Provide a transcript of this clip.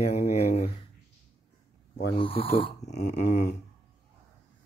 Yang ini, yang ini. Bukan tutup.